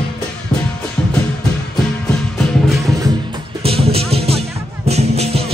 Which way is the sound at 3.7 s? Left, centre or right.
Centre.